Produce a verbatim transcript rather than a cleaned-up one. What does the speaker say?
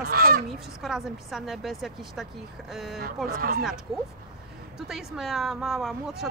Call Me, wszystko razem pisane, bez jakichś takich e, polskich znaczków. Tutaj jest moja mała, młodsza.